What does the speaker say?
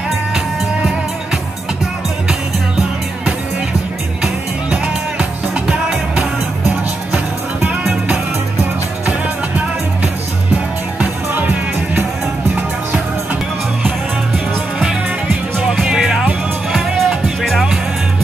You walk straight out. Straight out.